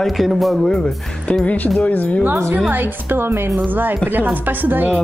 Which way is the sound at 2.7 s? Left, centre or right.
Right.